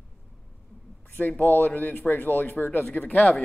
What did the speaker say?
St. Paul, under the inspiration of the Holy Spirit, doesn't give a caveat.